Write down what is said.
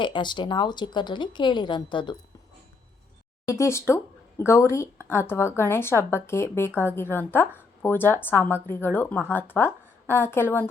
ಅಷ್ಟೇ ನಾವು ಚಿಕ್ಕದ್ರಲ್ಲಿ ಕೇಳಿರೋಂಥದ್ದು. ಇದಿಷ್ಟು ಗೌರಿ ಅಥವಾ ಗಣೇಶ ಹಬ್ಬಕ್ಕೆ ಬೇಕಾಗಿರುವಂಥ ಪೂಜಾ ಸಾಮಗ್ರಿಗಳು ಮಹತ್ವ. ಕೆಲವೊಂದು.